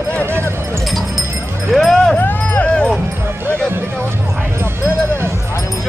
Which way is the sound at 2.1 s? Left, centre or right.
Left.